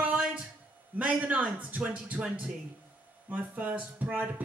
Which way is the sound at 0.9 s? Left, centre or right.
Right.